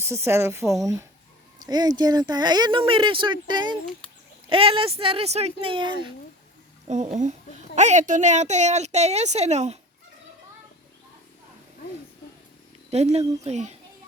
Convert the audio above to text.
Sa cellphone. Ayan, dyan lang tayo. Ayan, no, may resort din. Ay, alas na resort na yan. Oo. Ay, ito na yata yung Alteas, ano? Diyan lang, okay.